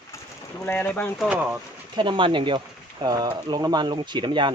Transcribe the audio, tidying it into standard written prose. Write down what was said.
ดูแลอะไรบ้างก็แค่น้ำมันอย่างเดียว ลงน้ำมันลงฉีดน้ำยา